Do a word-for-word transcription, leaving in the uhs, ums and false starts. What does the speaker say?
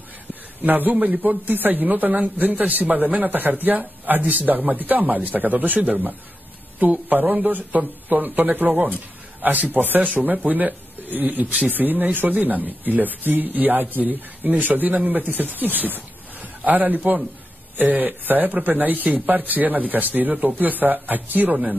Να δούμε λοιπόν τι θα γινόταν αν δεν ήταν σημαδεμένα τα χαρτιά, αντισυνταγματικά μάλιστα κατά το Σύνταγμα, του παρόντος των, των, των εκλογών. Ας υποθέσουμε που είναι, η, η ψήφοι είναι ισοδύναμη. Η λευκή, η άκυρη είναι ισοδύναμη με τη θετική ψήφο. Άρα λοιπόν ε, θα έπρεπε να είχε υπάρξει ένα δικαστήριο το οποίο θα ακύρωνε.